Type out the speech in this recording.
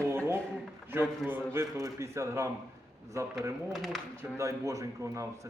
Року, щоб випили 50 грам за перемогу, щоб, дай Боженько, нам все.